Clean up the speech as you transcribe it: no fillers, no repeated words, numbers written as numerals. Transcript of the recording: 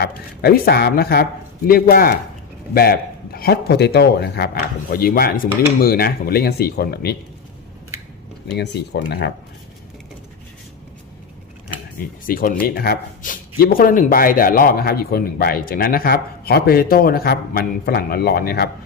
แบบที่3นะครับเรียกว่าแบบ hot potato นะครับผมขอยืมว่านี่สมมตินี่เป็นมือนะ สมมติเล่นกัน 4 คนแบบนี้ เล่นกัน 4 คนนะครับ นี่สี่คนนี้นะครับหยิบมาคนละหนึ่งใบแต่รอบนะครับหยิบคนละหนึ่งใบ จากนั้นนะครับ hot potato นะครับมันฝรั่งร้อนๆเนี่ยครับ